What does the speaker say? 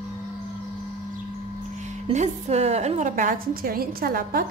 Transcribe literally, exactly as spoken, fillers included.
نهز المربعات نتاعي نتاع la pâte.